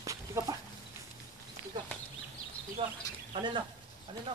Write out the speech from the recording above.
이거 봐. 이거. 안 했나? 안 했나?